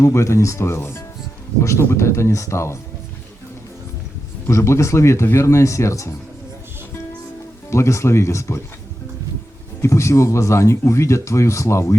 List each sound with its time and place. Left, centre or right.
0.0 s speech: left
4.4 s speech: left
7.7 s speech: left
9.8 s speech: left